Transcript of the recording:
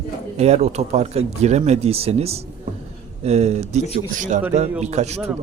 Eğer otoparka giremediyseniz dik yokuşlarda birkaç tur